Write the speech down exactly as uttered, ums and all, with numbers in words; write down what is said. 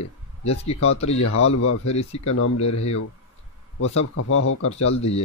जिसकी खातिर ये हाल हुआ, फिर इसी का नाम ले रहे हो। वो सब खफा होकर चल दिए।